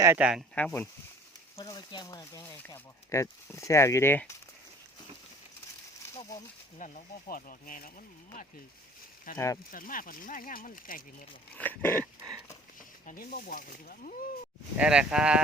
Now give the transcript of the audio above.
อาจารย์ทางผล เพิ่นเอาไปแกงมื้อนั้นเป็นไงแซ่บบ่ ก็แซ่บอยู่เด้ เราบ่นั่นเราบ่พอดอกไงเนาะมันมาถือ ครับ สันมาเพิ่นมาย่ามมันใกล้สิหมดแล้วอันนี้บ่บอกก็สิว่า ได้เลยครั